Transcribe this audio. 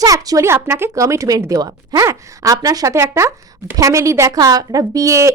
Actually আপনাকে commitment দেওয়া, হ্যাঁ, আপনার সাথে একটা ফ্যামিলি দেখা, একটা বিয়ে।